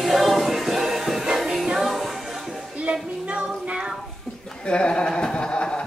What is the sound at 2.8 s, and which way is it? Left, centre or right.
Music, right.